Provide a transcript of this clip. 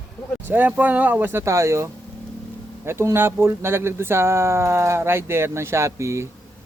So ayan po, ano, awas na tayo. Itong nalaglag doon sa rider ng Shopee.